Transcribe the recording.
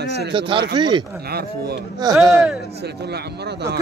تعرفيه؟ نعرفه. سلعة الله عمرها.